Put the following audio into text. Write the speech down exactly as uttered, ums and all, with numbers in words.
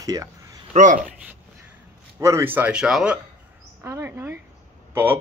Here. Right. What do we say, Charlotte? I don't know. Bob?